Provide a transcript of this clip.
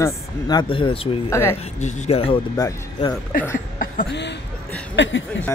Not the hood, sweetie. Okay. Just gotta hold the back up.